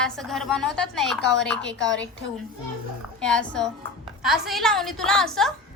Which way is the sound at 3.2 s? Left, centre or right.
Centre.